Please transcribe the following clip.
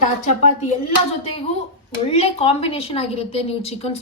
ಚಪಾತಿ ಎಲ್ಲ ಜೊತೆಗೂ ಒಳ್ಳೆ ಕಾಂಬಿನೇಷನ್ ಆಗಿರುತ್ತೆ. ನೀವು ಚಿಕನ್.